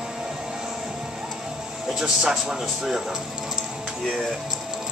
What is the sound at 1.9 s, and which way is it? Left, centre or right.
Speech, right.